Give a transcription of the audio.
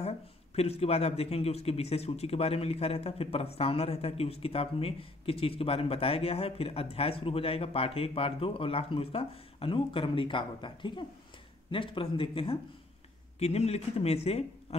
है। फिर उसके बाद आप देखेंगे उसके विषय सूची के बारे में लिखा रहता है। फिर प्रस्तावना रहता है कि उस किताब में किस चीज़ के बारे में बताया गया है। फिर अध्याय शुरू हो जाएगा, पाठ 1, पाठ 2 और लास्ट में उसका अनुक्रमणिका होता है। ठीक है, नेक्स्ट प्रश्न देखते हैं कि निम्नलिखित में से